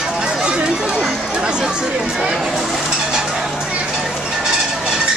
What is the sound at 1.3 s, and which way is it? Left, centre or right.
Chatter, right.